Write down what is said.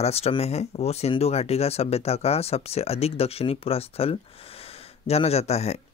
महाराष्ट्र में है। वो सिंधु घाटी का सभ्यता का सबसे अधिक दक्षिणी पुरास्थल जाना जाता है।